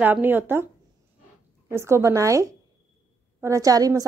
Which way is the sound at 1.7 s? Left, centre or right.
Centre.